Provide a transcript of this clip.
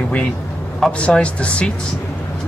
We upsized the seats.